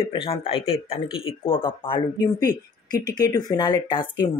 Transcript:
ప్రశాంత్ అయితే తనకి ఎక్కువగా పాలు నింపి కిటికేటు ఫినాలే టాస్క్ కి.